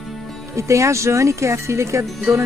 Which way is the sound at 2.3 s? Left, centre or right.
Right.